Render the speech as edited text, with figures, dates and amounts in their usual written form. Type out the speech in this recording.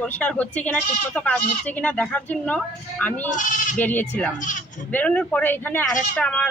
পরিষ্কার হচ্ছে কিনা, ঠিকমতো কাজ হচ্ছে কিনা দেখার জন্য আমি বেরিয়েছিলাম। বেরোনোর পরে এখানে আরেকটা আমার